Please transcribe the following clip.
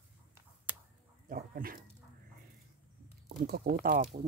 Rồi cũng có củ to củ.